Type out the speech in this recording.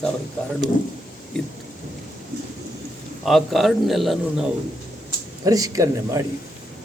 Card ಇತ್ತು. ಆ ಕಾರ್ಡ್ನೆಲ್ಲನೂ ನಾವು ಪರಿಷ್ಕರಣೆ ಮಾಡಿ.